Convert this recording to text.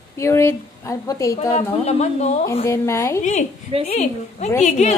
Pureed potato, no? Wala pong laman, no? And then may Eh, Breast milk. Ang gigil.